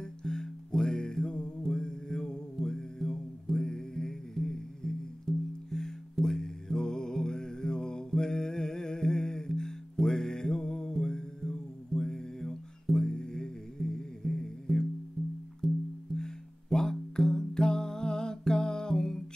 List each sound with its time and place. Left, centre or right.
0.0 s music: centre